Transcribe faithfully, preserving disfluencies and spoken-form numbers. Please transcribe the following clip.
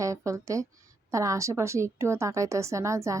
ফেলতে। তারা আশেপাশে একটুও তাকাইতেছে না যে।